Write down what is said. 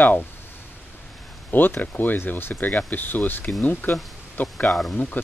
Outra coisa é você pegar pessoas que nunca tocaram, nunca